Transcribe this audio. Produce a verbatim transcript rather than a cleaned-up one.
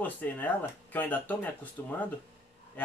Gostei nela, que eu ainda tô me acostumando, é